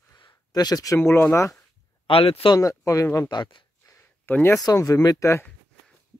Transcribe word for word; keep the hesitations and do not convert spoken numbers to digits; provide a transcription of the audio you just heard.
Też jest przymulona, ale co powiem wam tak, to nie są wymyte.